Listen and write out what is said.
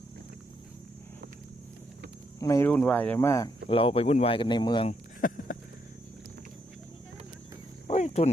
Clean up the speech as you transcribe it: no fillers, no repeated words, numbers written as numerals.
ไม่วุ่นวายเลยมาก เราไปวุ่นวายกันในเมือง โอ้ยทุน